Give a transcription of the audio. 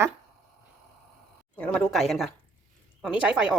เดี๋ยวเรามาดูไก่กันค่ะ หม่ามี้ใช้ไฟอ่อน